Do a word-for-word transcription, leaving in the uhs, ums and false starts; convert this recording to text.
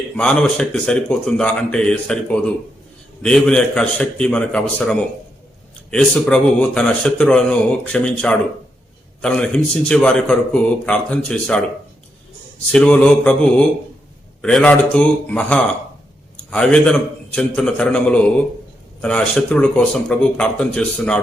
మానవ శక్తి సరిపోతుందా అంటే సరిపోదు. దేవుని యొక్క శక్తి మనకు అవసరము. యేసు ప్రభువు తన శత్రువులను క్షమించాడు. తనను హింసించే వారి కొరకు ప్రార్థన చేశాడు. సిలువలో ప్రభు వేలాడుతూ మహా ఆవేదన చెందుతున్న తరుణములో తన శత్రువుల కోసం ప్రభు ప్రార్థన చేస్తున్నాడు.